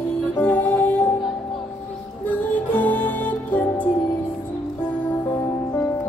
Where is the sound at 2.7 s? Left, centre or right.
Left.